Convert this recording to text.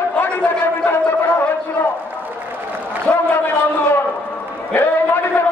মাটি থেকে বিতাড়িত করা হয়েছিল। সংগ্রামী বন্ধুগণ, এই মাটিতে।